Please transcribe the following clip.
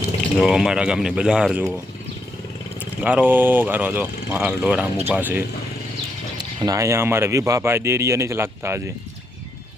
જો અમારા ગામની બજાર જુઓ, ગારો ગારો, જો માલ ઢોર આમ ઊભા છે. અને અહીંયા અમારે વિભાભાઈ દેરીએ નથી લાગતા આજે.